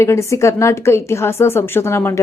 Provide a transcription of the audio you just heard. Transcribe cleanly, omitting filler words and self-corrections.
ಪರಿಗಣಿಸಿ ಕರ್ನಾಟಕ ಇತಿಹಾಸ ಸಂಶೋಧನಾ ಮಂಡಳಿ.